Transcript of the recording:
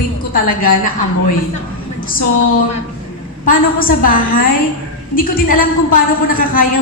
Ko talaga na amoy. So, paano ko sa bahay? Hindi ko din alam kung paano ko nakakaya.